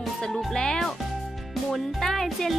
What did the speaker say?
สรุปแล้ว หมุนใต้เจล